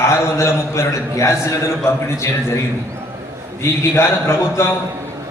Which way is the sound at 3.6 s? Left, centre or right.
Left.